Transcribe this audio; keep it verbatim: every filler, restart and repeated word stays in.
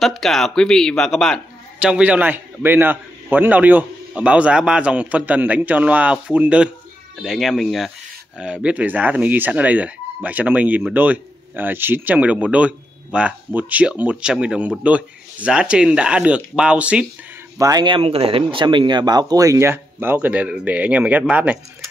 Tất cả quý vị và các bạn, trong video này bên Huấn Audio báo giá ba dòng phân tần đánh cho loa full đơn. Để anh em mình biết về giá thì mình ghi sẵn ở đây rồi, bảy trăm năm mươi nghìn một đôi, chín trăm mười đồng một đôi và một triệu một trăm nghìn đồng một đôi. Giá trên đã được bao ship. Và anh em có thể thấy xem mình báo cấu hình nha, báo để để anh em mình ghép bát này.